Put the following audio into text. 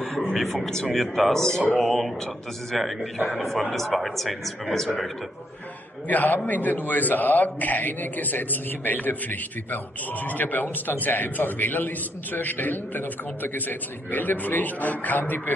Wie funktioniert das? Und das ist ja eigentlich auch eine Form des Wahlzens, wenn man so möchte. Wir haben in den USA keine gesetzliche Meldepflicht wie bei uns. Es ist ja bei uns dann sehr einfach, Wählerlisten zu erstellen, denn aufgrund der gesetzlichen Meldepflicht kann die